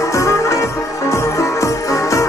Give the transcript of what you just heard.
(no speech)